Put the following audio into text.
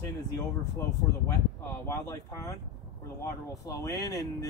In is the overflow for the wet wildlife pond, where the water will flow in and